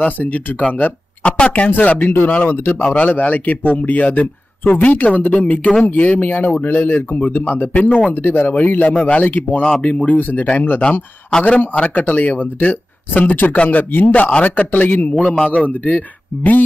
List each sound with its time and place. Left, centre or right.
0.0 s speech: left
2.9 s speech: left
9.8 s speech: left
11.3 s a man's voice: centre
11.7 s speech: left
15.3 s a man's voice: centre
15.6 s speech: left